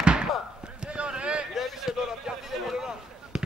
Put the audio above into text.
Ηρέμησε τώρα, πια τηλέφωνο.